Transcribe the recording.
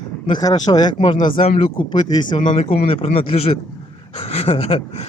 Ну хорошо, а як можна землю купити, якщо вона нікому не принадлежить?